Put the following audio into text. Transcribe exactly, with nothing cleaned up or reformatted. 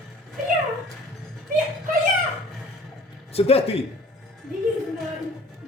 Я! Я! А я! Це де ти? Я не знаю.